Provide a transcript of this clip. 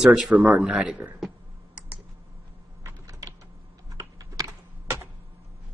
Search for Martin Heidegger.